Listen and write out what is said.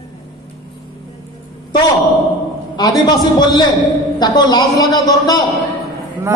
तो आदिवासी बोलले काको लाज লাগা দরকার।